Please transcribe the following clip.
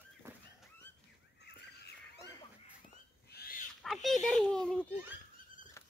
काटे इधर ही है इनकी।